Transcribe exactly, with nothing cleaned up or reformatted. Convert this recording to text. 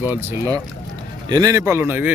జిల్లా. ఎన్ని పళ్ళు ఉన్నాయి ఇవి?